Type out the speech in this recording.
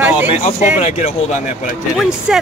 Oh man, I was hoping I'd get a hold on that, but I didn't.